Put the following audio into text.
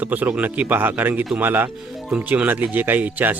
पसरोग नक्की पहा, कारण की तुम्हाला तुमची मनातली जे काही इच्छा असेल.